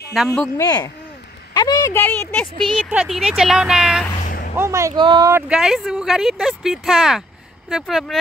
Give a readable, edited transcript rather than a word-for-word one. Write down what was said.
दाम्बुक में। अबे गाड़ी इतने स्पीड, थोड़ा धीरे चलाओ ना। ओ my God guys, वो गाड़ी इतना स्पीड था। तो।